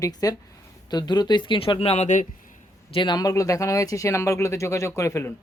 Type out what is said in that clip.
বুটিক্সের। তো দ্রুত স্ক্রিনশট নিয়ে আমাদের যে নাম্বারগুলো দেখানো হয়েছে সেই নাম্বারগুলোতে যোগাযোগ করে ফেলুন।